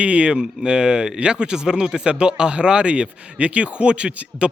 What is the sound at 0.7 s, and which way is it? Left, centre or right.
Speech, right.